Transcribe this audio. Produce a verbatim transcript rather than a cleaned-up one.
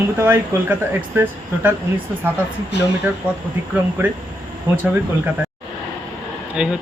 Jammu Tawi Kolkata express total উনিশশো সাতাশি kilometre পথ অতিক্রম করে পৌঁছাবে কলকাতায়। এই।